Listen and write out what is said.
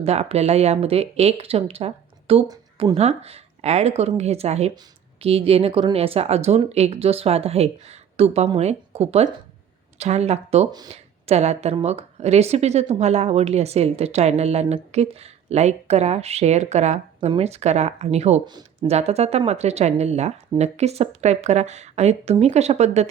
आपल्याला यामध्ये 1 चमचा तूप पुन्हा ॲड करून घ्यायचं आहे की जेणेकरून याचा अजून एक जो स्वाद आहे तुपामुळे खूपच छान लागतो. चला तर मग रेसिपी जर तुम्हाला आवडली असेल तर चॅनलला नक्कीच लाईक करा, शेअर करा, कमेंट्स करा आणि हो, जाता जाता मात्र चॅनलला नक्कीच सबस्क्राईब करा. आणि तुम्ही कशा पद्धतीने